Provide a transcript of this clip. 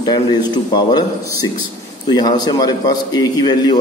10 raise to power 6। तो यहाँ से हमारे पास ए की वैल्यू।